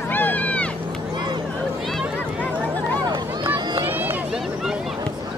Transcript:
Set the goal line.